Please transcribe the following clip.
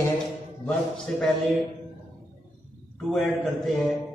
हैं, वर्ब से पहले टू ऐड करते हैं।